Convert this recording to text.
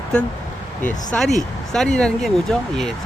예, 쌀이라는 게 뭐죠? 예,